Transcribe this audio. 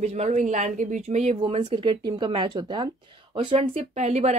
बीच, मतलब इंग्लैंड के बीच में ये women's cricket team का मैच होता है। और स्टूडेंट्स ये पहली बार।